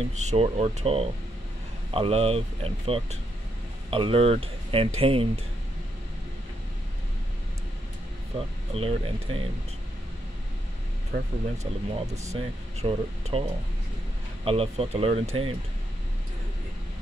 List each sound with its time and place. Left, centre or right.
0.0 s speech: right
8.4 s speech: right
11.6 s speech: centre